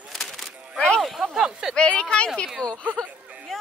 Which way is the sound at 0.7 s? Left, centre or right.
Centre.